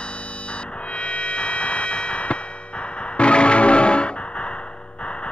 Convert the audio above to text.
(no speech)